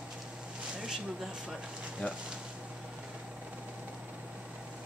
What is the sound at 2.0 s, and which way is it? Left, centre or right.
Speech, left.